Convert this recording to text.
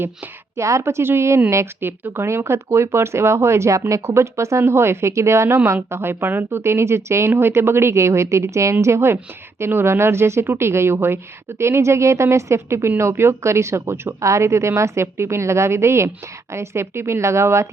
ત્યાર પછી જોઈએ નેક્સ્ટ ટીપ. તો ઘણી વખત કોઈ પર્સ એવા હોય જે આપને ખૂબ જ પસંદ હોય, ફેંકી દેવા ન માંગતા હોય, પરંતુ તેની જે ચેઇન હોય તે બગડી ગઈ હોય, તેની ચેઇન જે હોય તેનું રનર જે છે તૂટી ગયું હોય, તો તેની જગ્યાએ તમે સેફ્ટી પિનનો ઉપયોગ કરી શકો છો. આ રીતે તેમાં સેફ્ટી પિન લગાવી દઈએ અને સેફ્ટી પિન લગાવવાથી.